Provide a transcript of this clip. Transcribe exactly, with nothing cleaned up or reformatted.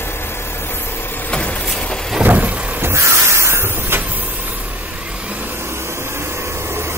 (no speech)